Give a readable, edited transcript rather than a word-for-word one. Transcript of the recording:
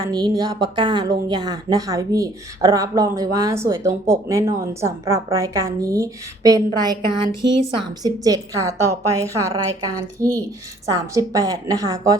นี้เนื้ออัปปาก้าลงยานะคะพี่ๆรับรองเลยว่าสวยตรงปกแน่นอนสำหรับรายการนี้เป็นรายการที่ 37 ค่ะ ต่อไปค่ะรายการที่ 38 นะคะก็